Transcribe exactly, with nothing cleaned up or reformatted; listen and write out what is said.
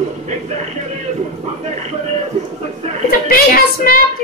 It's a big ass map.